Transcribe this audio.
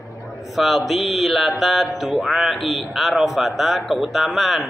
Fadilata du'ai Arafata, keutamaan.